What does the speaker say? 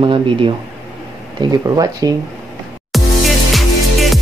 Mga video. Thank you for watching.